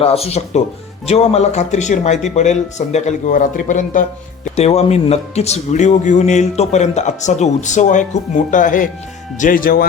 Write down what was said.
असू शकतो. जेव्हा मला खात्रीशीर माहिती पडेल संध्याकाळी किंवा रात्रीपर्यंत, तेव्हा मी नक्कीच व्हिडिओ घेऊन येईल. तोपर्यंत आजचा जो उत्सव आहे खूप मोठा आहे. जय जवान.